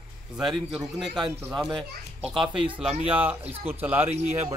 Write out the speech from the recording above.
ज़ायरीन के रुकने का इंतज़ाम है। औक़ाफ़ इस्लामिया इसको चला रही है।